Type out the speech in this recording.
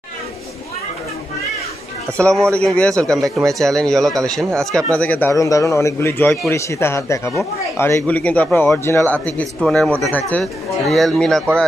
আসসালামু আলাইকুম viewers, welcome back to my channel Yellow Collection. আজকে আপনাদেরকে দারুণ দারুণ অনেকগুলি জয়পুরি সীতাহার দেখাবো। আর এইগুলি কিন্তু আপনার অরিজিনাল আতিক স্টোনের মধ্যে থাকছে, রিয়েল মিনা করা।